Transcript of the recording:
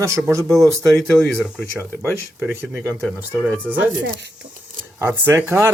Щоб можна було в старий телевізор включати. Бачиш, перехідник антенна вставляється ззаді. Це що? А це карта.